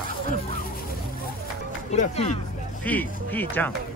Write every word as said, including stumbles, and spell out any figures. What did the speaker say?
これはフィーですね。フィー、フィーちゃん。